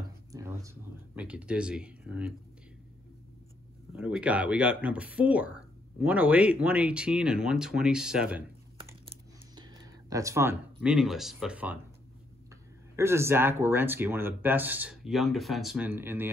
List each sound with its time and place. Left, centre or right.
0.3 s speech: centre
3.9 s speech: centre
8.7 s a sound: centre
9.6 s speech: centre
12.9 s speech: centre